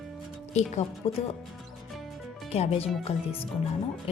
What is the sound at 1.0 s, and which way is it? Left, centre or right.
Speech, left.